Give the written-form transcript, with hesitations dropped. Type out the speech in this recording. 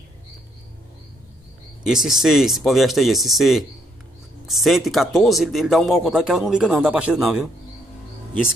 Esse C, esse poliéster aí, esse C 114, ele dá um mau contato que ela não liga não, dá partida não, viu? E esse